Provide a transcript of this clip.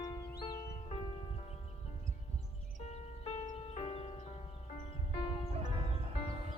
(no speech)